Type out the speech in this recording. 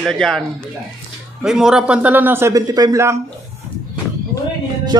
Sila dyan. Uy, mura pantalon ng 75 lang.